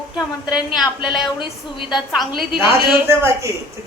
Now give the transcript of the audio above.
मुख्यमंत्र्यांनी आपल्याला एवढी सुविधा चांगली दिलेली आहे. 10 दिवस नाही बाकी.